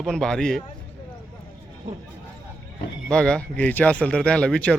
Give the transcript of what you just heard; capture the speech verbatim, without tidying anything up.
पण भारी आहे. बघा, घ्यायचे असेल तर त्यांना विचारू.